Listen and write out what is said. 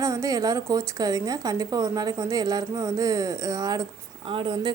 வந்து எல்லோரும் கோச்சிக்காதீங்க. கண்டிப்பாக ஒரு நாளைக்கு வந்து எல்லாருக்குமே வந்து ஆடு வந்து.